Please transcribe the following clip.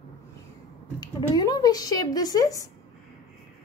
Do you know which shape this is?